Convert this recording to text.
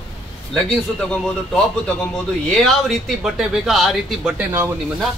Leggings ತಗೊಬೋದು, top ತಗೊಬೋದು. ಯಾವ ರೀತಿ ಬಟ್ಟೆ ಬೇಕಾ ಆ ರೀತಿ ಬಟ್ಟೆ ನಾವು ನಿಮ್ಮನ್ನ.